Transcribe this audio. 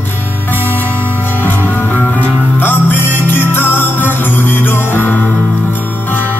Tapi kita perlu hidup.